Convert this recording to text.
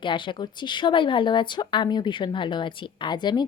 আশা করছি সবাই ভালো আছো, আমিও ভীষণ ভালো আছি। আজ আমি